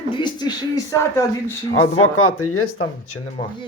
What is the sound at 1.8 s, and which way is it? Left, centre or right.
Speech, left.